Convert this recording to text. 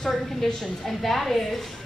Certain conditions, and that is